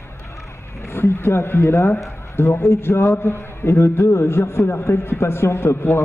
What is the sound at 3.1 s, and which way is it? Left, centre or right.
A man's voice, left.